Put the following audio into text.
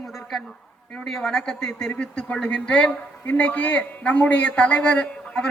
முதற்கண் என்னுடைய வணக்கத்தை தெரிவித்துக் கொள்கின்றேன். இன்னைக்கு நம்முடைய தலைவர்.